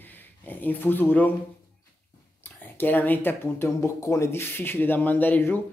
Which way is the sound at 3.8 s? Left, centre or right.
Left.